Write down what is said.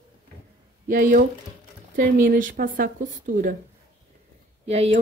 E aí, eu termino de passar a costura. E aí, eu